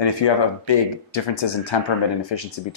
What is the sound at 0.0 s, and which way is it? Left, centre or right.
Speech, left.